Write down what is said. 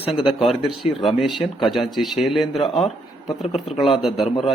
ಸಂಘದ ಕಾರ್ಯದರ್ಶಿ ರಮೇಶನ್, ಖಜಾಂಚಿ ಶೈಲೇಂದ್ರ ಆರ್, ಪತ್ರಕರ್ತರುಗಳಾದ ಧರ್ಮರಾಜ್.